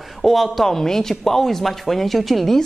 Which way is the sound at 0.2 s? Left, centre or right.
Centre.